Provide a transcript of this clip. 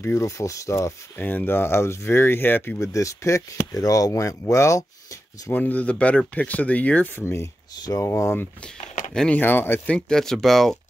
Beautiful stuff. And I was very happy with this pick. It all went well. It's one of the better picks of the year for me. So anyhow, I think that's about